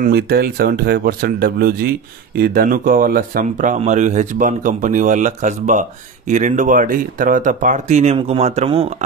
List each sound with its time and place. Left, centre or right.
0.0 s speech: right